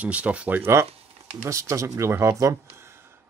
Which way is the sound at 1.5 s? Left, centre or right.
Right.